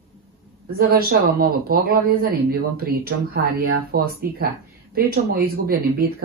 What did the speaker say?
Završavam ovo poglavlje zanimljivom pričom Harija Fostika, pričom o izgubljenim bitkama.